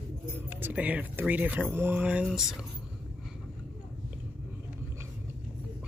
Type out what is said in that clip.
So they have three different ones.